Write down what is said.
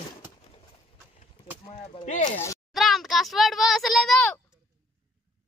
అంత కష్టపడిపో అసలు లేదు.